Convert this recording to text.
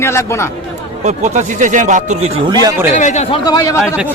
লাগবো না। ওই 85 চাইছি, আমি 72 কেজি হুলিয়া করে।